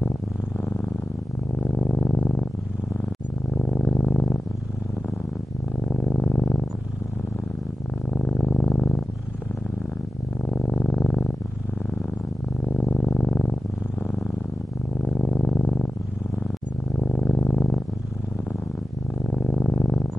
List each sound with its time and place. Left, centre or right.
1.8 s purr: centre
3.6 s purr: centre
6.1 s purr: centre
8.1 s purr: centre
10.7 s purr: centre
12.6 s purr: centre
15.1 s purr: centre
17.1 s purr: centre
17.4 s purr: centre
19.4 s purr: centre